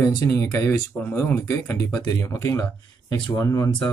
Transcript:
வந்துச்சு நீங்கள் கை வச்சு போடும்போது உங்களுக்கு கண்டிப்பாக தெரியும். ஓகேங்களா? Next 1 1s.